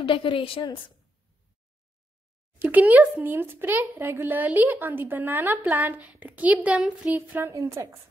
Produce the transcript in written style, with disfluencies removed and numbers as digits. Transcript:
Decorations. You can use neem spray regularly on the banana plant to keep them free from insects.